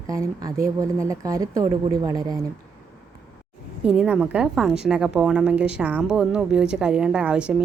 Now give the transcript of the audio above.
അതേപോലെ നല്ല കരുത്തോടു കൂടി വളരാനും. ഇനി നമുക്ക് ഫംഗ്ഷനൊക്കെ പോകണമെങ്കിൽ ഷാമ്പു ഒന്നും ഉപയോഗിച്ച് കഴുകേണ്ട ആവശ്യമേ.